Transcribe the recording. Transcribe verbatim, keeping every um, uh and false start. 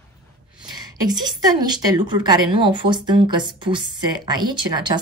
Există niște lucruri care nu au fost încă spuse aici, în această